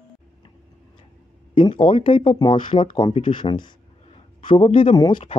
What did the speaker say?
In all type of martial art competitions, probably the most